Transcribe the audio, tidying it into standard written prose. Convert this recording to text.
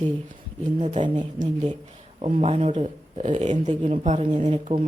ഇന്ന് തന്നെ നിന്റെ ഉമ്മാനോട് എന്തെങ്കിലും പറഞ്ഞ് നിനക്ക്.